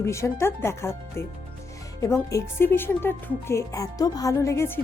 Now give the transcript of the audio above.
এক্সিবিশনটা দেখাতে। এবং এক্সিবিশনটা ঢুকে এত ভালো লেগেছিল।